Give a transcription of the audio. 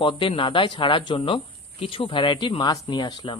পদ্মের নাদায় ছাড়ার জন্য কিছু ভ্যারাইটির মাছ নিয়ে আসলাম।